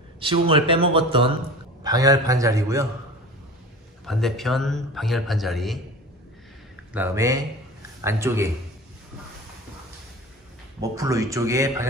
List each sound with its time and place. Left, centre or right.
0.2 s speech: centre
4.0 s a man's voice: centre
6.9 s speech: centre
10.8 s speech: centre